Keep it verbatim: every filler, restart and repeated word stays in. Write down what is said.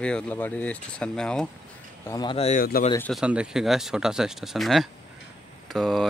अभी उदलाबाड़ी स्टेशन में हूँ। तो हमारा ये उदलाबाड़ी स्टेशन देखिए गाइस, छोटा सा स्टेशन है। तो।